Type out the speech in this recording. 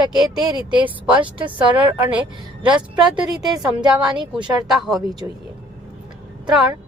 શકે તે રીતે સ્પષ્ટ, સરળ અને રસપ્રદ રીતે સમજાવવાની કુશળતા હોવી જોઈએ. ત્રણ.